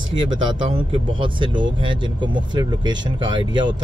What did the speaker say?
इसलिए बताता हूँ कि बहुत से लोग हैं जिनको मुख्तलिफ लोकेशन का आइडिया होता।